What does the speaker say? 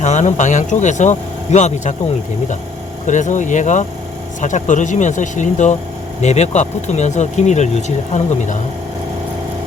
향하는 방향 쪽에서 유압이 작동이 됩니다. 그래서 얘가 살짝 벌어지면서 실린더 내벽과 붙으면서 기밀을 유지하는 겁니다.